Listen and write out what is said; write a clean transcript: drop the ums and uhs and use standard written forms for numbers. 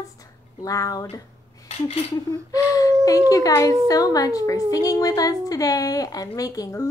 Loud. Thank you guys so much for singing with us today and making